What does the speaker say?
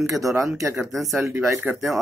के दौरान क्या करते हैं, सेल डिवाइड करते हैं।